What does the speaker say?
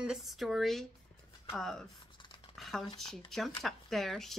The story of how she jumped up there.